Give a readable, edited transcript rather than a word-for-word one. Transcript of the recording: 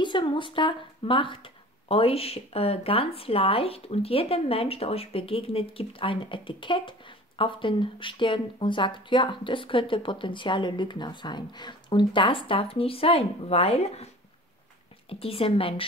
Dieses Muster macht euch ganz leicht und jeder Mensch, der euch begegnet, gibt ein Etikett auf den Stirn und sagt, ja, das könnte potenzielle Lügner sein. Und das darf nicht sein, weil diese Menschen